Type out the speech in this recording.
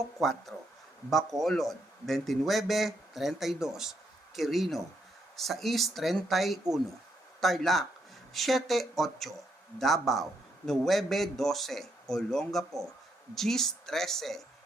4, Bacolod, 29-32, Quirino, 6-31, Tarlac, 7-8, Davao, 9-12, Olongapo, 10-13,